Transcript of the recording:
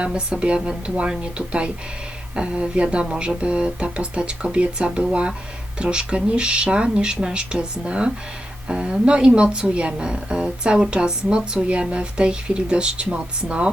Sobie ewentualnie tutaj, wiadomo, żeby ta postać kobieca była troszkę niższa niż mężczyzna. No i mocujemy. Cały czas mocujemy, w tej chwili dość mocno.